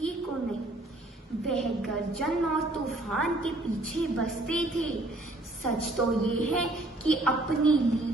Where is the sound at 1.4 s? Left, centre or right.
Centre.